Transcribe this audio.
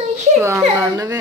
Soğanlarını ve